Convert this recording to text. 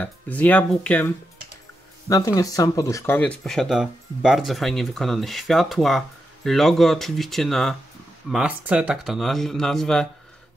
Z jabłkiem. Natomiast sam poduszkowiec posiada bardzo fajnie wykonane światła, logo oczywiście na masce, tak to nazwę.